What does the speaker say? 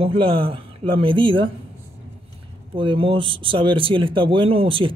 La medida, podemos saber si él está bueno o si